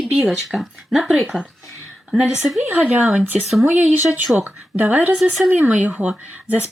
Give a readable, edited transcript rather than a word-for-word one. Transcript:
Білочка. Наприклад, на лісовій галявинці сумує їжачок, давай розвеселимо його.